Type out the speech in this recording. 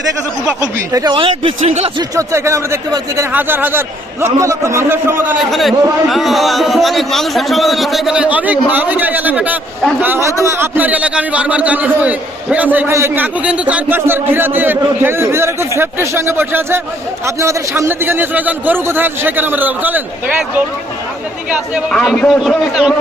দেখেছে কুপাকুপি। এটা অনেক বিশৃঙ্খলা সৃষ্টি হচ্ছে এখানে, আমরা দেখতে পাচ্ছি এখানে হাজার হাজার লক্ষ লক্ষ মানুষের সমাধান, এখানে অনেক মানুষের সমাধান আছে এখানে। অনেক অনেক এই এলাকাটা হয়তো আপনার এলাকা, আমি বারবার জানি শুনি, ঠিক আছে। এখানে কাকু কিন্তু চারপাশ তার ঘিরে দিয়ে এখানে ভিতরে খুব সেফটির সঙ্গে বসে আছে। আপনি আমাদের সামনের দিকে নিয়ে চলে যান, গরু কোথায় আছে সেখানে আমরা যাবো, চলেন। গরু কিন্তু সামনের দিকে আছে এবং সে কিন্তু গরু কিন্তু।